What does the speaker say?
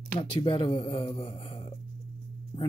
Not too bad of a